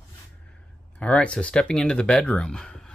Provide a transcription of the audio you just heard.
All right, so stepping into the bedroom.